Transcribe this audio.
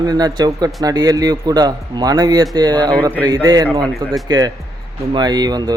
ಕಾನೂನಿನ ಚೌಕಟ್ಟಿನ ಅಡಿಯಲ್ಲಿಯೂ ಕೂಡ ಮಾನವೀಯತೆ ಅವರ ಹತ್ರ ಇದೆ ಅನ್ನುವಂಥದ್ದಕ್ಕೆ ನಿಮ್ಮ ಈ ಒಂದು.